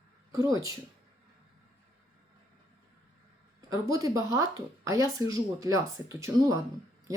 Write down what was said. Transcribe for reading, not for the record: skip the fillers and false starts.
Коротше, роботи багато, а я сижу, от ляси точу. Ну ладно.